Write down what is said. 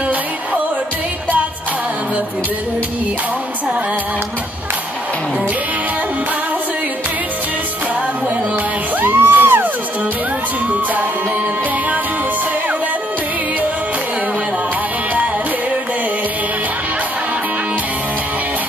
Late for a date, that's fine, but you better be on time. There ain't miles, so your date's just right when life seems this is just a little too tight. And anything I do or say better be okay when I have a bad hair day.